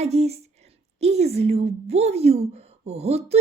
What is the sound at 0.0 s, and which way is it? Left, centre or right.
Speech, right.